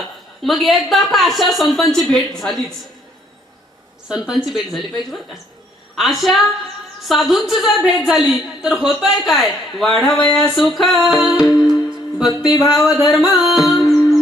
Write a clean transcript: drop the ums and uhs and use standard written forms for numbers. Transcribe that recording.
मग एकदा का अशा संतांची भेट झालीच, संतांची भेट झाली पाहिजे बरं का. अशा साधूंची जर भेट झाली तर होतंय काय? वाढवया सुख भक्तिभाव धर्म.